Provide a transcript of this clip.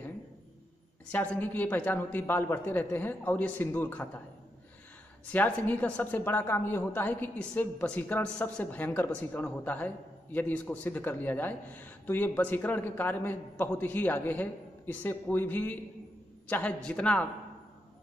हैं। सियार सिंघी की ये पहचान होती है, बाल बढ़ते रहते हैं और ये सिंदूर खाता है। सियार सिंघी का सबसे बड़ा काम ये होता है कि इससे वशीकरण, सबसे भयंकर वशीकरण होता है। यदि इसको सिद्ध कर लिया जाए तो ये वशीकरण के कार्य में बहुत ही आगे है। इससे कोई भी चाहे जितना।